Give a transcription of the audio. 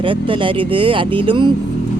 பிறத்தல் அரிது. அதிலும்.